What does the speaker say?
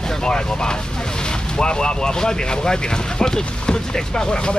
无来500，无啊无啊无啊，无改变啊无改变啊！我剩这块100块啦，我。